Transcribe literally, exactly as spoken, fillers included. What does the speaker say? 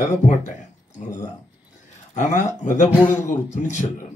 விதை போட்டேன், அவ்வளோதான். ஆனால் விதை போடுறதுக்கு ஒரு துணிச்சல் வேணும்.